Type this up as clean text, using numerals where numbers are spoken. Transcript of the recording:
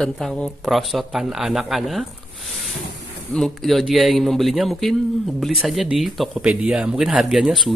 Tentang perosotan anak-anak. Jika ingin membelinya mungkin beli saja di Tokopedia. Mungkin harganya